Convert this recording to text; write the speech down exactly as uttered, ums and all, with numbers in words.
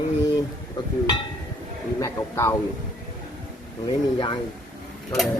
มีก็คือ มีแม็กเก่าๆอยู่ ตรงนี้มียาง ก็เลย